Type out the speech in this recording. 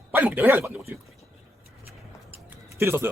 빨리 먹기 내가 해야 될 것 같은데, 그치? 치즈 소스.